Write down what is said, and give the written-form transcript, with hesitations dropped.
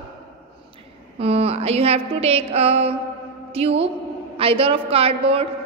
You have to take a tube either of cardboard.